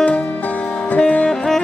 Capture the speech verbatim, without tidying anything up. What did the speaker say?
(no speech)